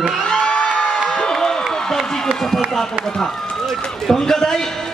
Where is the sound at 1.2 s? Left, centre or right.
Centre.